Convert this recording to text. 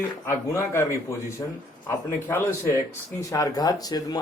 આ ગુણાકારની પોઝિશન. આપણે ખ્યાલ હશે, એક્સ ની ચાર ઘાત છેદમાં.